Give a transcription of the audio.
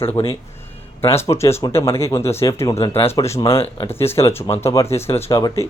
మాట్లాడుకొని ట్రాన్స్పోర్ట్ చేసుకుంటే మనకి కొంత సేఫ్టీ ఉంటుంది. ట్రాన్స్పోర్టేషన్ మనం అంటే తీసుకెళ్ళచ్చు, మనతో పాటు తీసుకెళ్ళచ్చు కాబట్టి.